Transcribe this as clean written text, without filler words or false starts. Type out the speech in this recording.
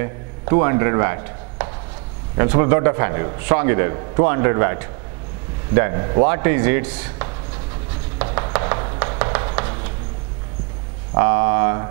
200 watt. ಸ್ವಲ್ಪ ದೊಡ್ಡ fan ಇದು, ಸ್ಟ್ರಾಂಗ್ ಇದೆ, 200 watt. Then what is its